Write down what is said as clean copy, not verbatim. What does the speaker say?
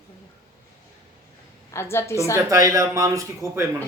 आज जाती. तुमच्या ताईला माणुसकी खूप आहे म्हणून.